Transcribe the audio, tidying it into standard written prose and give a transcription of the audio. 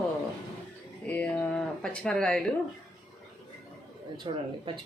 పచ్చిమిరకాయలు చూడండి.